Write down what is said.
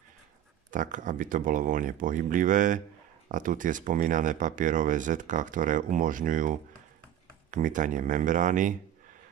Tak, aby to bolo voľne pohyblivé. A tu tie spomínané papierové zetka, ktoré umožňujú kmitanie membrány.